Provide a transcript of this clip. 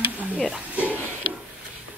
Yeah.